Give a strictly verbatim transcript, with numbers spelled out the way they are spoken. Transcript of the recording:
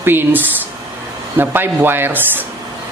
Pins na five wires.